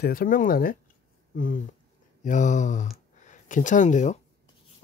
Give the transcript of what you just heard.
설명란에. 야, 괜찮은데요?